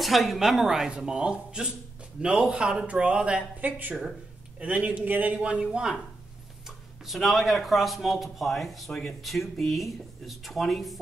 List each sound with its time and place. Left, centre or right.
0.0 s a man's voice: centre
3.6 s a man's voice: right
7.1 s speech: centre